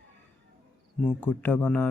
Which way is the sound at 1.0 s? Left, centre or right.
Centre.